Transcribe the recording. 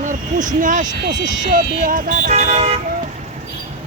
পুষনাশ 2500, 2000, 1800।